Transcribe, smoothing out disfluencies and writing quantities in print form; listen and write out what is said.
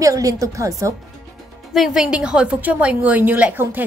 Miệng liên tục thở dốc. Vinh Vinh định hồi phục cho mọi người nhưng lại không thể.